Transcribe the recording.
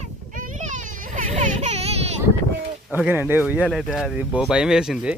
ఓకేనండి, ఉయ్యాలైతే అది భయం వేసింది.